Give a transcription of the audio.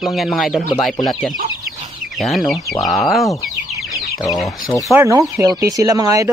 Yan mga idol, babae po lahat yan. Yan, oh. Wow. Ito, so far, no, healthy sila mga idol.